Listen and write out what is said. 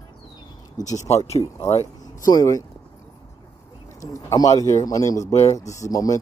which is part 2, all right? So anyway, I'm out of here. My name is Blair. This is Momentum.